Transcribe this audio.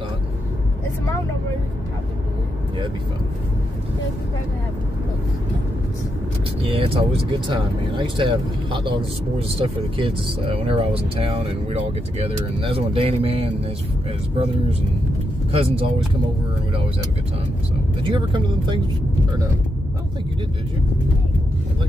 Not. It's my number, we could probably do it. Yeah, it'd be fun. Yeah, we probably have Yeah, it's always a good time, man. I used to have hot dogs and s'mores and stuff for the kids whenever I was in town, and we'd all get together. And that's when Danny Man and his brothers and cousins always come over, and we'd always have a good time. So, did you ever come to them things or no? I don't think you did, did you? I think